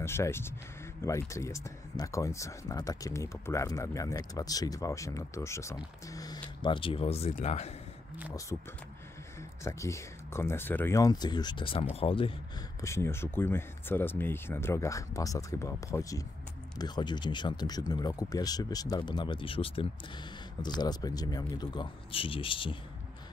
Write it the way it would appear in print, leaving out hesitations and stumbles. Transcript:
1.6, 2 litry jest na końcu. No a takie mniej popularne odmiany jak 2.3 i 2.8, no to już są bardziej wozy dla osób takich koneserujących już te samochody, bo się nie oszukujmy, coraz mniej ich na drogach. Passat chyba obchodzi, wychodził w 97 roku, pierwszy wyszedł, albo nawet i szóstym, no to zaraz będzie miał niedługo 30.